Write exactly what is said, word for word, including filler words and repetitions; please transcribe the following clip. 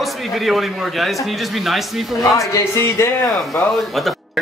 Roast me video anymore, guys. Can you just be nice to me for once? Alright, J C, damn, bro. What the f